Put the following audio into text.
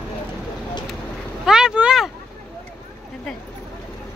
हाय बुआ।